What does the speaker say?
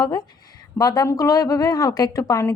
হবে। বাদামগুলো এভাবে হালকা একটু পানি।